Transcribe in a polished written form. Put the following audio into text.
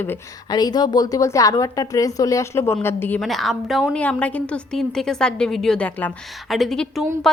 আর এই ধর বলতে বলতে আরও একটা ট্রেন চলে আসলো বনগাঁর দিকে, মানে আপ ডাউনই আমরা কিন্তু 3 থেকে 4টে ভিডিও দেখলাম। আর এদিকে টুম্পা।